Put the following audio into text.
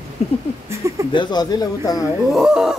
De eso así le gustan a él.